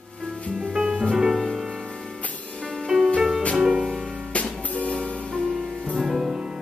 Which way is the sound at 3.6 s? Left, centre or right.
Centre.